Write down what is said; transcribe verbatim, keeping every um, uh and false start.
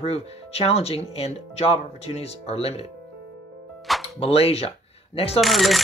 Prove challenging and job opportunities are limited. Malaysia. Next on our list.